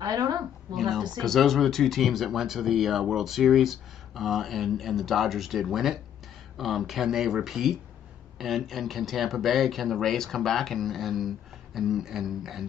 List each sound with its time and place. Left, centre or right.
0.0 s speech: right
0.7 s speech: centre